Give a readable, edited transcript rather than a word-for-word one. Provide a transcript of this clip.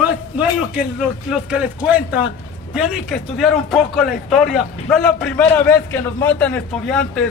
No es lo que los que les cuentan. Tienen que estudiar un poco la historia. No es la primera vez que nos matan estudiantes.